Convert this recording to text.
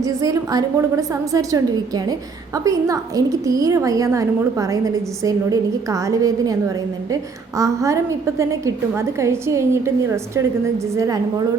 ജിസേലും അനുമോളും കൂടെ സംസാരിച്ചുകൊണ്ടിരിക്കുകയാണ്. അപ്പോൾ ഇന്ന് എനിക്ക് തീരെ വയ്യാന്ന് അനുമോൾ പറയുന്നുണ്ട് ജിസേലിനോട്. എനിക്ക് കാലുവേദനയാന്ന് പറയുന്നുണ്ട്. ആഹാരം ഇപ്പം തന്നെ കിട്ടും, അത് കഴിച്ച് കഴിഞ്ഞിട്ട് നീ റെസ്റ്റ് എടുക്കുന്ന ജിസേൽ അനുമോളോട്.